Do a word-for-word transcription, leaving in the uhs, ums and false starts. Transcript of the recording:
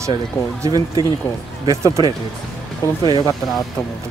試合でこう自分的にこうベストプレーというか、このプレー良かったなと思う。